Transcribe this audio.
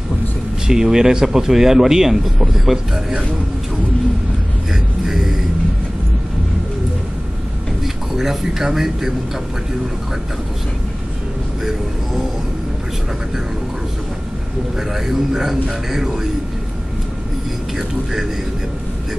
Si hubiera esa posibilidad, lo harían, por supuesto. Estaría con mucho gusto. Discográficamente hemos compartido unas cuantas cosas, pero no, personalmente no nos conocemos. Pero hay un gran anhelo y inquietud de